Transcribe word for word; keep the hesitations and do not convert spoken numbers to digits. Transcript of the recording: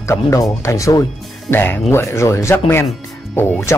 Cẩm đồ thành xôi, để nguội rồi rắc men, ủ trong.